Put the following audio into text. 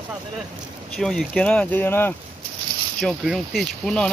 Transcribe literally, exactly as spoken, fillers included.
Chỉ dùng gì kia nó, cho nó, chỉ dùng cứ dùng tiền chỉ nó.